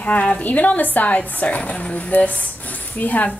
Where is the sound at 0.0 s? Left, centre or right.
Left.